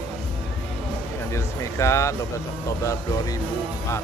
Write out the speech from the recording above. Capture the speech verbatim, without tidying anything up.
Yang diresmikan dua belas Oktober dua ribu empat.